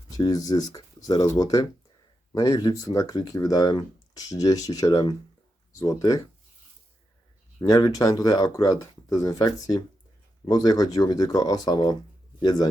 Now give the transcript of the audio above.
Czyli zysk 0 zł. No i w lipcu na króliki wydałem 37 zł. Nie liczyłem tutaj akurat dezynfekcji, bo tutaj chodziło mi tylko o samo jedzenie.